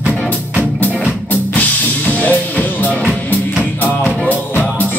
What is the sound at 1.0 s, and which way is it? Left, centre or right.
Music, left.